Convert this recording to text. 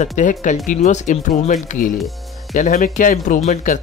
सकते हैं continuous improvement के लिए, यानी हमें क्या इम्प्रूवमेंट।